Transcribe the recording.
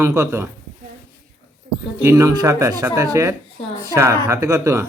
কত? 3 নং 27, 27-এর 7, হাতে কত?